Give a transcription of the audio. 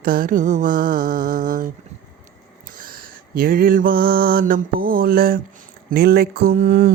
தருவாய். எழில்வானம் போல நிலைக்கும்.